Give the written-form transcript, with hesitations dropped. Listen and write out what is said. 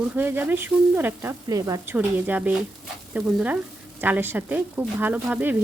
হয়ে যাবে, সুন্দর একটা ফ্লেভার ছড়িয়ে যাবে। তো বন্ধুরা, চালের সাথে খুব ভালোভাবে।